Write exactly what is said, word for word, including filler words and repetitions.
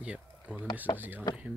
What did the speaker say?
Yep, well, the missus is yelling at him.